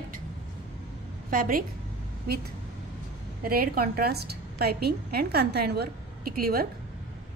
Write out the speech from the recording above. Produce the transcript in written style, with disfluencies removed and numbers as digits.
Fabric with red contrast piping and kantha and work, tikli work.